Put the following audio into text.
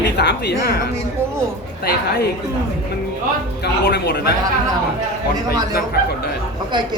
มี3 4 5 เขามีโอ้ เตะขาอีกมันกังวลไปหมดเลยนะ บอลไปนั่งพักก่อนได้ เขาใกล้เก